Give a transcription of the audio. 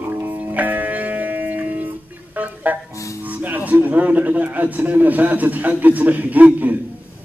سمعت الهون على عتنا ما فاتت حقة الحقيقة.